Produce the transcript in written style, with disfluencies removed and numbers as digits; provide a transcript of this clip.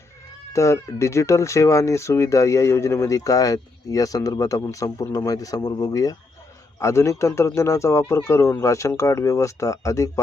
तर डिजिटल सेवा आणि सुविधा या योजनेमध्ये काय आहेत, या संदर्भात आपण संपूर्ण माहिती समोर बघूया. आधुनिक तंत्रज्ञानाचा वापर करून राशन कार्ड व्यवस्था अधिक.